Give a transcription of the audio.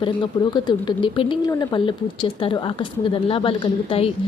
పరంగా పురోగతి ఉంటుంది. పెండింగ్లో ఉన్న పనులు పూర్తి చేస్తారు. ఆకస్మిక ధనలాభాలు కలుగుతాయి.